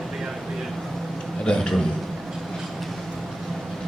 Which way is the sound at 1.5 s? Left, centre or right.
Centre.